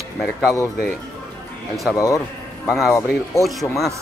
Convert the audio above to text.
Mercados de El Salvador. Van a abrir 8 más.